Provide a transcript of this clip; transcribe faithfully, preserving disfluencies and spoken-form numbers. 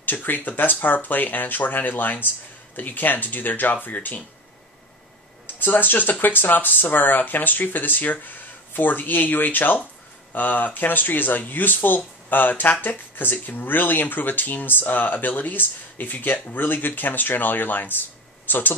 To create the best power play and shorthanded lines that you can to do their job for your team. So that's just a quick synopsis of our uh, chemistry for this year for the E A U H L. Uh, chemistry is a useful uh, tactic because it can really improve a team's uh, abilities if you get really good chemistry on all your lines. So till